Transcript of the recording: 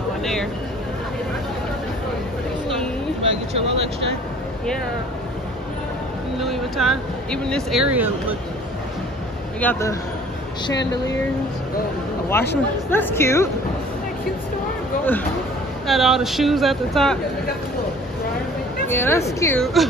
In there. You better get your Rolex, Jay? Yeah. Louis Vuitton. Even this area, look. We got the chandeliers, the washroom. That's cute. That cute store. Got all the shoes at the top. Yeah, that's cute.